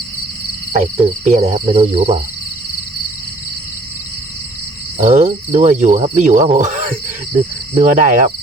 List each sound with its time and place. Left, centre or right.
0.7 s speech: right
4.9 s speech: right
6.6 s a sound: right
7.3 s speech: right